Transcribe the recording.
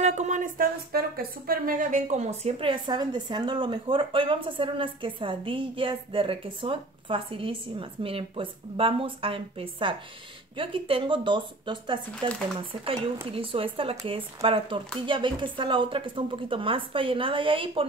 Hola, ¿cómo han estado? Espero que súper mega bien, como siempre, ya saben, deseando lo mejor. Hoy vamos a hacer unas quesadillas de requesón facilísimas. Miren, pues vamos a empezar. Yo aquí tengo dos tacitas de maseca. Yo utilizo esta, la que es para tortilla. Ven que está la otra que está un poquito más pallenada y ahí